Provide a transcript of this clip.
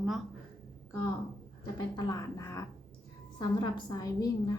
เนาะ ก็จะไปตลาดนะคะ สำหรับสายวิ่งนะ